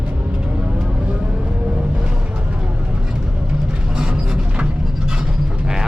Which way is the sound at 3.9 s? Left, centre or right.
Centre.